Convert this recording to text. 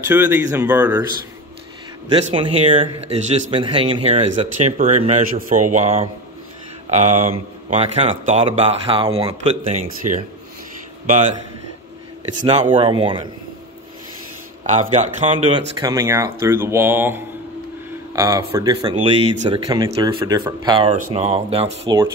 Two of these inverters. This one here has just been hanging here as a temporary measure for a while. When I kind of thought about how I want to put things here, but it's not where I want it. I've got conduits coming out through the wall for different leads that are coming through for different powers and all down the floor.